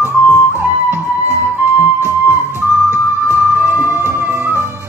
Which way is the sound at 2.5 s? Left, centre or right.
Right.